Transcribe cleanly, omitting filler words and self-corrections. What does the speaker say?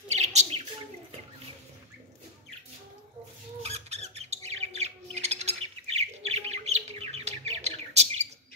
(no speech)